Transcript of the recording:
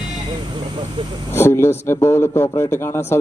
ഫീൽഡേഴ്സിന്റെ ball പ്രോപ്പറായിട്ട് കാണാൻ സാധിക്കും.